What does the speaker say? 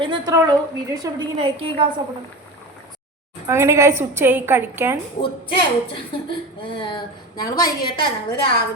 ഇന്ന് ഇത്രേ ഉള്ളൂ. വീഡിയോ ഇഷ്ടപ്പെട്ടെങ്കിൽ ലൈക്ക് ചെയ്യുക, സപ്പോർട്ട്. അങ്ങനെ ഗൈസ്, ഉച്ചയായി കഴിക്കാൻ. ഉച്ച ഞങ്ങൾ വൈകിട്ടാ, ഞങ്ങൾ രാവിലെ.